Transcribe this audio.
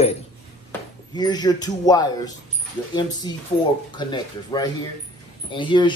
Ready. Here's your two wires, your MC4 connectors right here. And here's